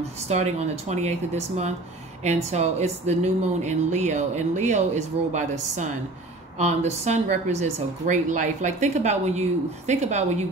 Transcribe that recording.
Starting on the 28th of this month. And so it's the new moon in Leo, and Leo is ruled by the sun. The sun represents a great life. Like think about when you